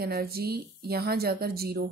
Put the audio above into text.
Energy यहाँ जाकर zero.